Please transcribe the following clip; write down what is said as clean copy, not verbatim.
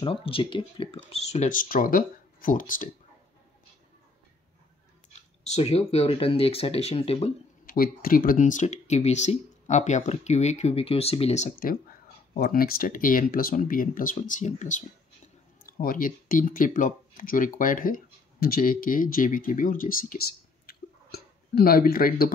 Of JK flip-flops. So let's draw the fourth step. So here we have written the excitation table with three present state A, B, C. आप यहाँ पर QA, QB, QC भी ले सकते हो और next state AN plus 1, BN plus 1, CN plus 1। और ये तीन फ्लिप फ्लॉप जो रिक्वायर्ड है JK, JB, KB और JC KC. Now I will write the